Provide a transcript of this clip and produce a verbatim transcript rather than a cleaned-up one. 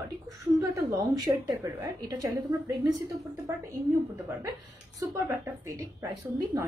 খুব সুন্দর একটা লং শার্ট টাইপের ওয়্যার। এটা চাইলে তোমরা প্রেগনেন্সিতেও পড়তে পারবে, এমনিও পড়তে পারবে। সুপার একটা fitting, price only নয়।